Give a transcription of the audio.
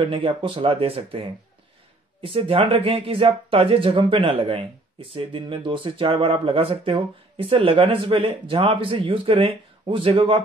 करने की आपको सलाह दे सकते हैं। इसे ध्यान रखें कि इसे आप ताजे जख्म पे ना लगाएं। इसे दिन में 2 से 4 बार आप लगा सकते हो। इसे लगाने से पहले जहां आप इसे यूज कर रहे हैं उस जगह को आप